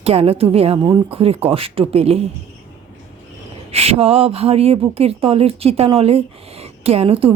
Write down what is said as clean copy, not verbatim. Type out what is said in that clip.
কেন তুমি এমন করে কষ্ট পেলে? সব হারিয়ে বুকের তলের চিতানলে কেন তুমি?